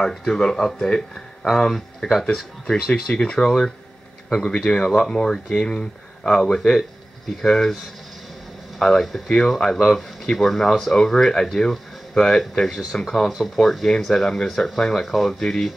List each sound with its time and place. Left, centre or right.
0.0 s speech: centre
1.5 s speech: centre
4.6 s speech: centre
8.7 s speech: centre